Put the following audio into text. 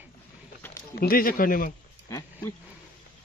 Endi segone, Mang? Hah? Wih.